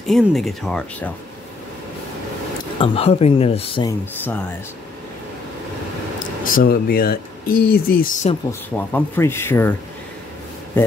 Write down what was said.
In the guitar itself. I'm hoping they're the same size, so it'll be an easy, simple swap. I'm pretty sure that